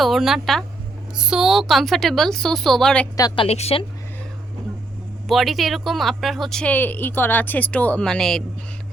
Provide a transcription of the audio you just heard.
ওড়নাটা so comfortable, so সোবার একটা collection. বডিতে এরকম আপনার হচ্ছে ই করা আছে, মানে।